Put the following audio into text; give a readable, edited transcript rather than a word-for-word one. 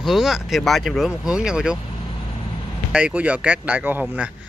Hướng á, thì 350 một hướng nha cô chú. Đây của giò cát Đại Cao Hùng nè.